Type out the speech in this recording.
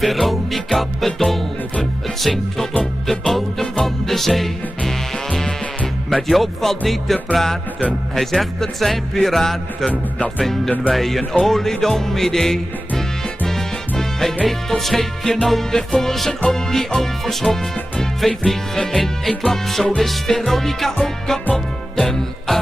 Veronica bedolven, het zinkt tot op de bodem van de zee. Met Joop valt niet te praten, hij zegt het zijn piraten, dat vinden wij een oliedom idee. Hij heeft ons scheepje nodig voor zijn olieoverschot. Twee vliegen in één klap, zo is Veronica ook kapot. Den.